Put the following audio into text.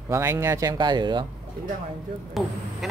Vâng, anh cho em coi thử được không? Đi ra ngoài trước. Cái.